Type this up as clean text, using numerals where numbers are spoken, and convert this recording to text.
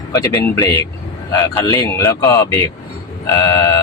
ก็จะเป็นเบรก คันเร่งแล้วก็เบรก